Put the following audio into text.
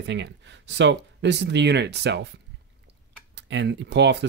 In. So this is the unit itself, and you pull off the